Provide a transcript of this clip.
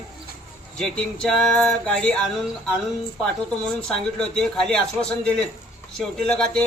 जेटिंगच्या गाडी आणून आणून पाठवतो म्हणून सांगितले होते, खाली आश्वासन दिलेत. शेवटीला का ते.